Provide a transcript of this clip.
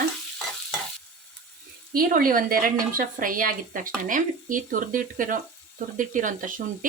ಈರುಳ್ಳಿ ಒಂದೆರಡು ನಿಮಿಷ ಫ್ರೈ ಆಗಿದ ತಕ್ಷಣವೇ ಈ ತುರಿದಿಟ್ಟಿರೋಂಥ ಶುಂಠಿ.